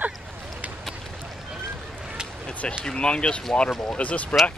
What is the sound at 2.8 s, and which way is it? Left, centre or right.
Speech, centre.